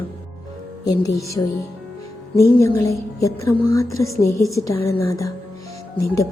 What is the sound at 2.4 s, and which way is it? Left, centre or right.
A woman's voice, centre.